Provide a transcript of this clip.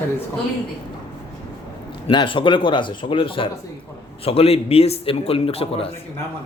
দলিল দেখি। না, সকলে করা আছে, সকলের স্যার, সকলেই বিএস এবং কলমি নকশা করা আছে।